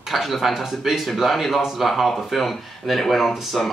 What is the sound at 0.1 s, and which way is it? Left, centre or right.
Speech, centre.